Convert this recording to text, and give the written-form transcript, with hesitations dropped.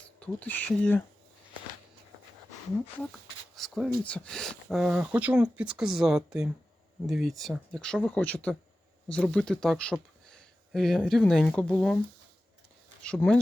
Тут ще є. Ну так, склеюється. Хочу вам підсказати. Дивіться, якщо ви хочете зробити так, щоб рівненько було, щоб менше.